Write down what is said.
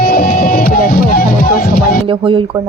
তো দেখো, এখানে তো সবাই মিলে হই হই করে।